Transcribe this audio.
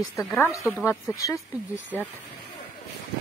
300 грамм, 126,50.